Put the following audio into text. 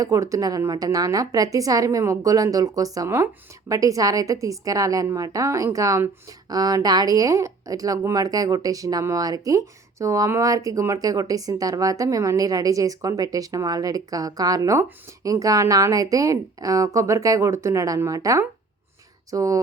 కొడుతున్నారనమాట నాన్న. ప్రతిసారి మేము ఒగ్గోలను తోలుకొస్తాము, బట్ ఈసారి అయితే తీసుకురాలే అనమాట. ఇంకా డాడీయే ఇట్లా గుమ్మడికాయ కొట్టేసిండు అమ్మవారికి. సో అమ్మవారికి గుమ్మడికాయ కొట్టేసిన తర్వాత మేము అన్నీ రెడీ చేసుకొని పెట్టేసినాం ఆల్రెడీ కార్లో. ఇంకా నాన్న అయితే కొబ్బరికాయ కొడుతున్నాడు అనమాట. సో.